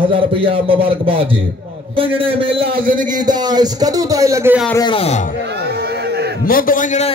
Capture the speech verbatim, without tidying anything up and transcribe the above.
हज़ार रुपया मुबारकबाद जी। वंजने मेला जिंदगी दा इस कदों ताईं लग्या रहना, मुक वंजने।